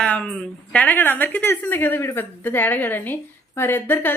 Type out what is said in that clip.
తేడాగాడు అందరికీ తెలిసిందే కదా వీడు పెద్ద తేడాగాడని. మరి ఇద్దరు.